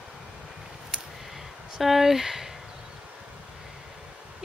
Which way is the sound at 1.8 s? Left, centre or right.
Centre.